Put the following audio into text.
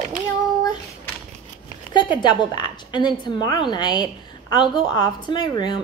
We'll cook a double batch. And then tomorrow night, I'll go off to my room.